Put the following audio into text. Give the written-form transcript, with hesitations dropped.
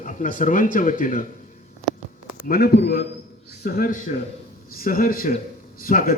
आपणा सर्वांच्या वतीनं मनपूर्वक सहर्ष सहर्ष स्वागत.